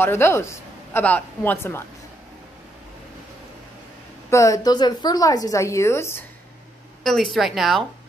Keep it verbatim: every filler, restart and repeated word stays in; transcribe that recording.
Water those about once a month. But those are the fertilizers I use, at least right now.